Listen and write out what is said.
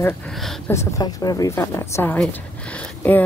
Disinfect whatever you found outside. And